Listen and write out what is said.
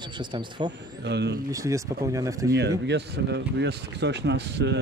Czy przestępstwo, jeśli jest popełniane w tej chwili? Nie, jest ktoś nas.